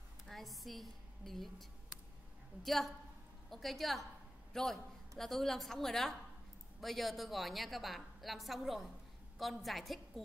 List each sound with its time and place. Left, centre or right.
0.3 s a woman's voice: centre